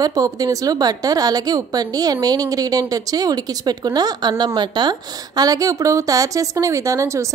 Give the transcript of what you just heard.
పోపు దినుసులు, బటర్, అలాగే ఉప్పు అండి. And main ingredient వచ్చి ఉడికించి పెట్టుకున్న అన్నం అన్నమాట. అలాగే ఇప్పుడు తయారు చేసుకునే విధానం చూసాం.